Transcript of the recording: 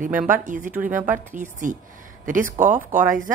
Remember, easy to remember, 3C. That is cough, coryza.